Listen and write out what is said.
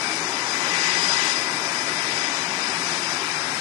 (no speech)